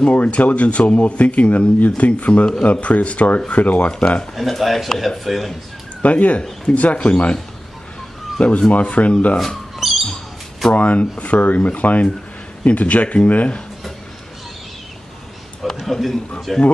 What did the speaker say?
More intelligence or more thinking than you'd think from a prehistoric critter like that. And that they actually have feelings. Yeah, exactly, mate. That was my friend Brian Furry McLean interjecting there. I didn't interject.